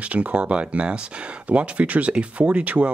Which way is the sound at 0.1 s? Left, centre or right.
Right.